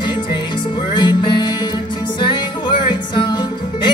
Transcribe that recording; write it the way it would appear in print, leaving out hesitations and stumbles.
It takes a worried man to sing a worried song. It